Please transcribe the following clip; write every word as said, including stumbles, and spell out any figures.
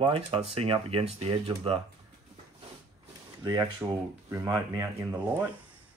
Way, so it's sitting up against the edge of the, the actual remote mount in the light.